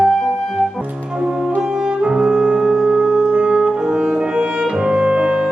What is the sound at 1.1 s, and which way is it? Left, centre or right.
Music, right.